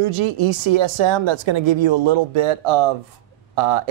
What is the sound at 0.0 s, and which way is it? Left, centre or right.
Speech, right.